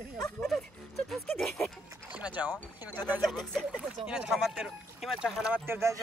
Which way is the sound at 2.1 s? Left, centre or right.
Centre.